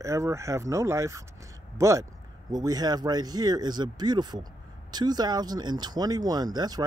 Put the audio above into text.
Ever have no life. But what we have right here is a beautiful 2021, that's right.